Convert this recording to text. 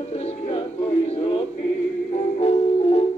Πια χωρίς ντροπή.